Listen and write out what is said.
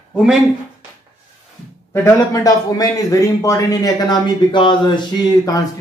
Women, the development of women is very important in economy because she constitutes.